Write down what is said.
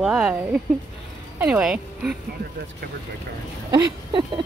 Why? Anyway. I wonder if that's covered by car insurance.